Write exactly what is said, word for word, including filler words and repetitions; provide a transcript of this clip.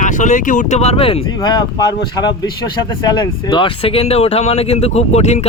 আসলে কি উঠতে পারবেন? জি ভাইয়া, পারবো, সারা বিশ্বের সাথে চ্যালেঞ্জ। দশ সেকেন্ডে ওঠা মানে কিন্তু খুব কঠিন।